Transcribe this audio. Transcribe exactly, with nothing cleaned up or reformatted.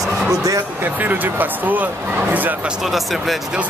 O Deco, que é filho de pastor, que já é pastor da Assembleia de Deus.